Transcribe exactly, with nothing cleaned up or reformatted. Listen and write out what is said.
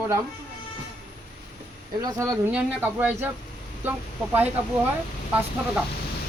দাম। এইবিলাক চালে ধুনীয়া ধুনীয়া কাপোৰ আহিছে, একদম কপাহী কাপোৰ হয়, পাঁচশ টকা।